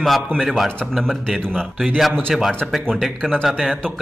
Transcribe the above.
मैं आपको मेरे व्हाट्सएप नंबर दे दूंगा, तो यदि आप मुझे व्हाट्सएप पे कॉन्टेक्ट करना चाहते हैं तो।